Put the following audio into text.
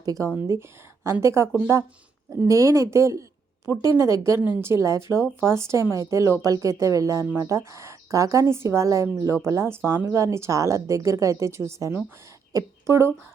హ్యాపీగా ఉంది. అంతేకాకుండా నేనైతే పుట్టిన దగ్గర నుంచి లైఫ్లో ఫస్ట్ టైం అయితే లోపలికి అయితే వెళ్ళాను అనమాట. కాకాని శివాలయం లోపల స్వామివారిని చాలా దగ్గరగా అయితే చూశాను. ఎప్పుడు.